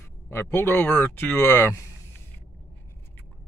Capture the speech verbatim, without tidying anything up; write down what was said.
I pulled over to uh,